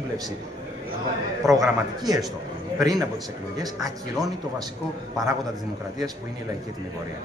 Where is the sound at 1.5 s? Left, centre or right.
Centre.